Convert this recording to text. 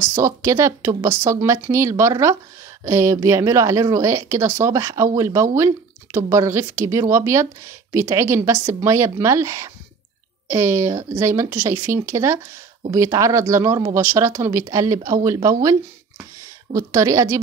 الصاج كده بتبقى الصاج متني لبره، بيعملوا عليه الرقاق كده صابح أول بأول، بتبقى الرغيف كبير وأبيض، بيتعجن بس بميه بملح زي ما أنتم شايفين كده، وبيتعرض لنار مباشرة وبيتقلب أول بأول. والطريقة دي.